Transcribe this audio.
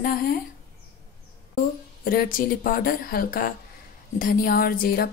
है। तो red chilli powder, हल्का धनिया और जीरा।